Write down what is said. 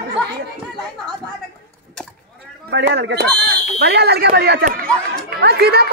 बढ़िया लड़के चल, बढ़िया लड़के, बढ़िया चल। सीधा।